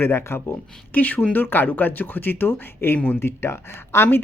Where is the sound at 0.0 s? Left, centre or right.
Left.